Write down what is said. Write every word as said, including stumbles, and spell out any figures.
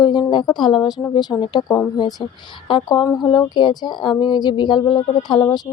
ওই জন্য দেখো থালা বাসনও বেশ অনেকটা কম হয়েছে। আর কম হলেও কী আছে, আমি ওই যে বিকালবেলা করে থালা বাসন।